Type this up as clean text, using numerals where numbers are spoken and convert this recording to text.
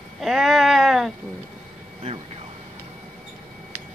Yeah. There we go.